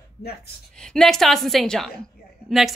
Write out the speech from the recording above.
Next. Next to Austin St. John. Yeah. Next.